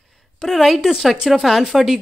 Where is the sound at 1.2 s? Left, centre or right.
Centre.